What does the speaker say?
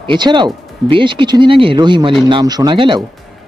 এছাড়াও বেশ কিছুদিন আগে রহিম আলীর নাম শোনা গেলেও।